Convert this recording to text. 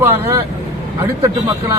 அடித்தட்டு மக்களாக.